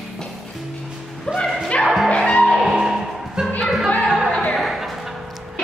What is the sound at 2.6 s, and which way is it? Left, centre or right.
Music, centre.